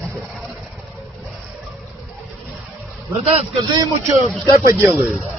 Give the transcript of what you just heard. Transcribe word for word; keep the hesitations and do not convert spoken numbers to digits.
Братан, скажи ему, что, пускай поделает.